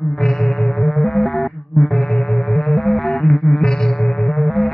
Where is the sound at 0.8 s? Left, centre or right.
Centre.